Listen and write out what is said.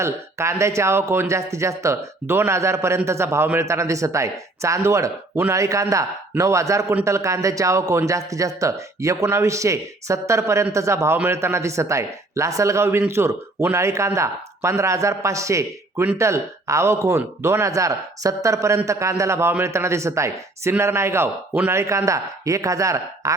कांद्याची आवक होऊन जास्तीत जास्त 2000पर्यंतचा भाव मिळताना दिसत आहे. चांदवड उन्हाळी कांदा 9000 क्विंटल कांद्याची आवक होऊन जास्तीत जास्त 1970पर्यंतचा भाव मिळताना दिसत आहे. लासलगाव विंचूर उन्हाळी कांदा 15,500 क्विंटल आवक होऊन 2070पर्यंत कांद्याला भाव मिळताना दिसत आहे. सिन्नर नायगाव उन्हाळी कांदा 1000.